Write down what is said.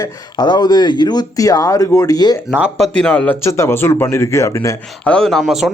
அதாவது 26 கோடியே 44 லட்சத்தை வசூல் பண்ணியிருக்கு அப்படின்னு. அதாவது நம்ம சொன்ன.